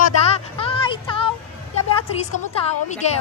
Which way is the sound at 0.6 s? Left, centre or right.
Centre.